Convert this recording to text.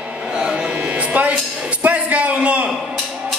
Спайс говно!